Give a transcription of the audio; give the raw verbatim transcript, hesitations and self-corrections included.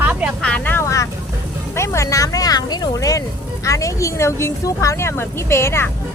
ครับเดี๋ยวขาเน่าอ่ะ ไม่เหมือนน้ำในอ่างที่หนูเล่น อันนี้ยิงเร็วยิงสู้เขาเนี่ยเหมือนพี่เบสอ่ะ